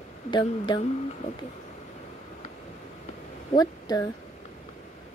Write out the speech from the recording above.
Dumb, dumb. Okay. What the?